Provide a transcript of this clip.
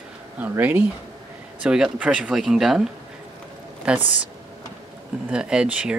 Alrighty, so we got the pressure flaking done. That's the edge here.